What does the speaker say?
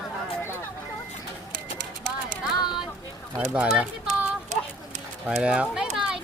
Bye bye. บายบายแล้ว พี่ปอ ไปแล้ว บ๊ายบาย.